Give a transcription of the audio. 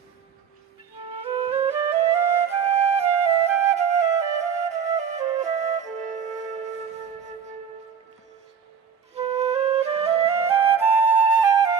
(no speech)